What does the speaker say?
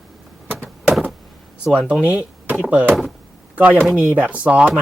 ส่วนตรงนี้ที่เปิดก็ยังไม่มีแบบ soft มา